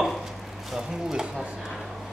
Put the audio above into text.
저 한국에서 샀어요.